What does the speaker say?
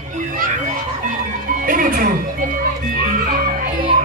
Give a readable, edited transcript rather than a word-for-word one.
Ibutu.